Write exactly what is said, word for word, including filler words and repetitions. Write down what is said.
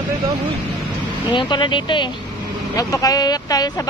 Ngayon pala dito eh. Nagpakayayap tayo sa